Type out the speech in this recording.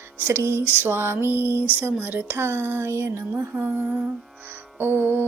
श्री स्वामी समर्थाय नमः. ओम.